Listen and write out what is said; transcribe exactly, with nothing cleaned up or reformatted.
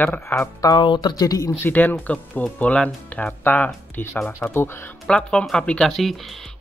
Atau terjadi insiden kebobolan data di salah satu platform aplikasi.